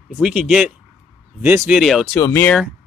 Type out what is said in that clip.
If we could get this video to Amir.